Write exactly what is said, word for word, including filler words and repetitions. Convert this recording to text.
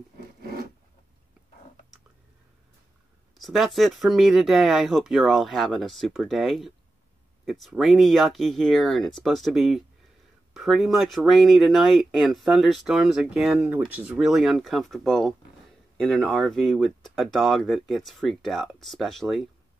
So that's it for me today. I hope you're all having a super day. It's rainy yucky here, and it's supposed to be pretty much rainy tonight and thunderstorms again, which is really uncomfortable in an R V with a dog that gets freaked out, especially.